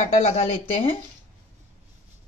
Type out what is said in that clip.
आटा लगा लेते हैं।